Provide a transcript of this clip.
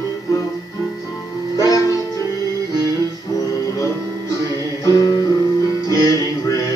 Traveling through this world of sin, getting ready.